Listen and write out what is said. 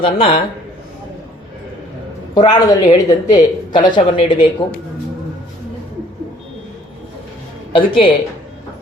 ಅದನ್ನು ಪುರಾಣದಲ್ಲಿ ಹೇಳಿದಂತೆ ಕಲಶವನ್ನು ಇಡಬೇಕು. ಅದಕ್ಕೆ.